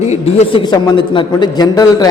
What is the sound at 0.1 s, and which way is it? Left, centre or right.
A man's voice, left.